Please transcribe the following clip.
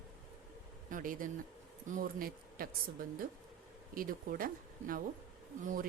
ನೋಡಿ, ಇದನ್ನು ಮೂರನೇ ಟಕ್ಸ್ ಬಂದು ಇದು ಕೂಡ ನಾವು 3.